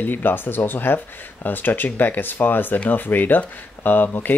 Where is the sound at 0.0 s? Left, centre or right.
Left.